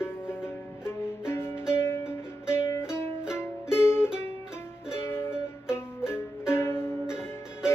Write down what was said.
(no speech)